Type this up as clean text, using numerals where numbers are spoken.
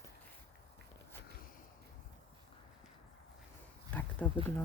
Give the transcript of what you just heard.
Tak to wygląda.